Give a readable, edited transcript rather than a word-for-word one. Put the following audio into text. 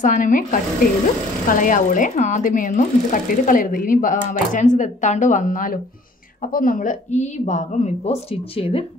അവസാനമേ cut ചെയ്ത് കളയാവുള്ളേ. ആദ്യമേ ഒന്നും ഇത് കട്ട് ചെയ്ത് കളയരുത്. ഇനി ബൈ ചാൻസ് ഇത് എത്താണ്ട് വന്നാലോ. അപ്പോൾ നമ്മൾ ഈ ഭാഗം ഇപ്പോൾ സ്റ്റിച്ച് ചെയ്ത്